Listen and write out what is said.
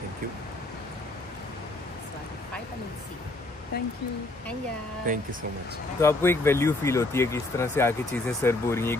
Thank you. Vitamin C. Thank you. Thank you so much. तो आपको एक value feel होती है कि इस तरह से आके चीज़ें सर्व हो रही हैं।